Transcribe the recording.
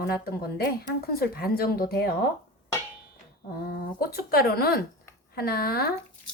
넣어놨던 건데 한 큰술 반 정도 돼요. 고춧가루는 하나,